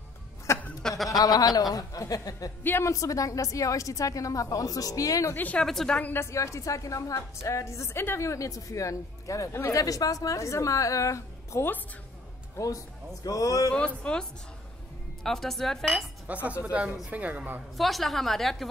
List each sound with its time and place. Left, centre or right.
0.5 s a sound: left
0.8 s speech: centre
1.1 s a woman's voice: left
5.3 s a woman's voice: left
5.6 s speech: centre
6.1 s a woman's voice: left
9.8 s a woman's voice: left
13.7 s speech: centre
15.2 s a woman's voice: centre
16.3 s speech: right
17.7 s a woman's voice: centre